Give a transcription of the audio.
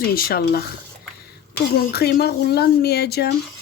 İnşallah. Bugün kıyma kullanmayacağım.